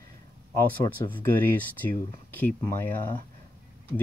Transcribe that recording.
All sorts of goodies to keep my